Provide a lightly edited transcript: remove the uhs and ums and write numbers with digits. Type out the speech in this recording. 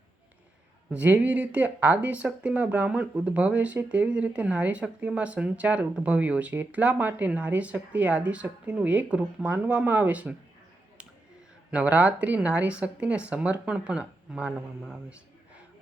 જેવી રીતે આદિશક્તિમાં બ્રહ્માંડ ઉદ્ભવે છે, તેવી જ રીતે નારી શક્તિમાં સંસાર ઉદ્ભવ્યો છે. એટલા માટે નારી શક્તિ આદિશક્તિનું એક રૂપ માનવામાં આવે છે. નવરાત્રિ નારી શક્તિને સમર્પણ પણ માનવામાં આવે છે.